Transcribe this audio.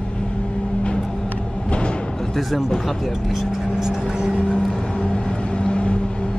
التزم بالخط يا ابني.